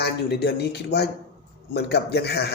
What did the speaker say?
านอยู่ในเดือนนี้คิดว่า เหมือนกับยังหา